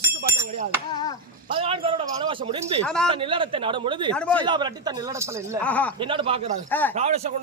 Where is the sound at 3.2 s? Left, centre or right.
Centre.